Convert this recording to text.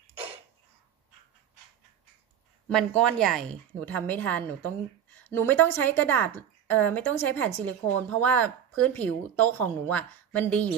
มันก้อนใหญ่ หนูทำไม่ทัน หนูไม่ต้องใช้กระดาษ ไม่ต้องใช้แผ่นซิลิโคน เพราะว่าพื้นผิวโต๊ะของหนูอ่ะ มันดีอยู่